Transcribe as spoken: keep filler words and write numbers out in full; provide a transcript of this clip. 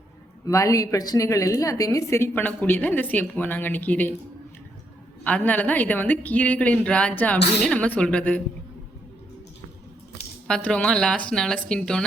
வலி பிரச்சனைகள் எல்லாத்தையுமே சரி பண்ணக்கூடியதான் இந்த சிவப்பு பொன்னாங்கண்ணி கீரை. அதனால தான் இதை வந்து கீரைகளின் ராஜா அப்படின்னு நம்ம சொல்கிறது. பார்த்துருவோமா லாஸ்ட் நாளாக ஸ்கின் டோனை?